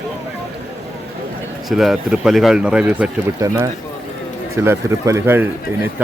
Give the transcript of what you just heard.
சில திருப்பலிகள் நிறைவு பெற்றுவிட்டன. சில திருப்பலிகள் இனித்தான்.